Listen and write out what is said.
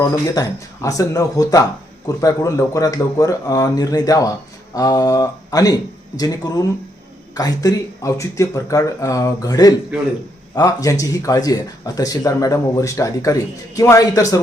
Problem येत आहे. असं न होता कृपया करून लवकरात लवकर निर्णय द्यावा आणि जेणेकरून काहीतरी औचित्य प्रकार घडेल. घडेल. यांची ही काळजी आहे तहसीलदार मॅडम व वरिष्ठ अधिकारी किंवा इतर सर्व.